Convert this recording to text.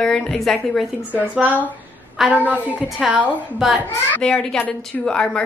Learn exactly where things go as well. I don't know if you could tell, but they already got into our